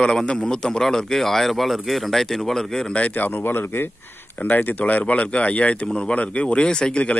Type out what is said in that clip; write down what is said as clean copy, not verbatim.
விலை வந்து 350 ரூபாயில் இருக்குது, 1000 ரூபாயில் இருக்குது, 2500 ரூபாயில் இருக்குது, 2600 ரூபாயில் இருக்குது, 2900 ரூபாயில் இருக்குது, 5300 ரூபாயில் இருக்குது. ஒரே சைக்கிள்.